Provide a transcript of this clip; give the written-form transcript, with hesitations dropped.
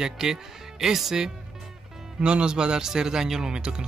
Ya que ese no nos va a dar hacer daño al momento que